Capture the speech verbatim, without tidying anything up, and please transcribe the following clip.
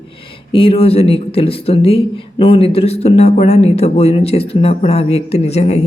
ఈరోజు నీకు తెలుస్తుంది. నువ్వు నిద్రిస్తున్నా కూడా, నీతో భోజనం చేస్తున్నా కూడా ఆ వ్యక్తి నిజంగా.